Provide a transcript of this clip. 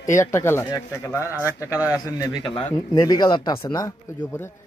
এই একটা কালার, এই একটা কালার, আর একটা কালার আছে navy colour. Navy কালারটা আছে না ওই যে উপরে।